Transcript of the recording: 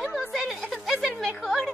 Él es el mejor.